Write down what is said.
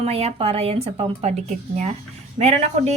Mamaya para yan sa pampadikit niya. Meron ako dito.